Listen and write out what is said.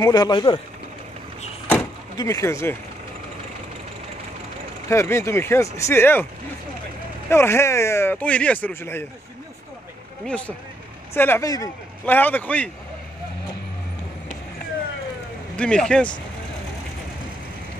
مولاها الله يبارك. 2015 إيه هاربين 2015 سي ايو راه هاي طويل ياسر وش الحياة 106. سهل حبيبي الله يحفظك خويا. 2015.